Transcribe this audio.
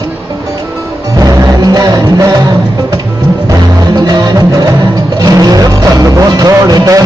पल।